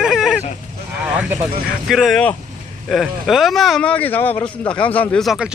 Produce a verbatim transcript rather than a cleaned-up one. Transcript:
그래요. 예, 어마어마하게 잡아버렸습니다. 감사합니다. 여수.